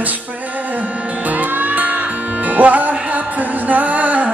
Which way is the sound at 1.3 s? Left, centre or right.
Right.